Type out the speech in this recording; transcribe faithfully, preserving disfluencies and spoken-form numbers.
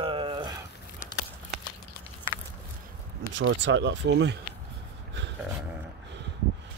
Uh, and try to take that for me. Uh,